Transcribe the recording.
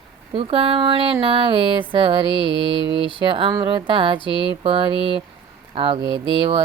तुका म्हणे नवे सरी विष अमृताची परी. अवघे देव.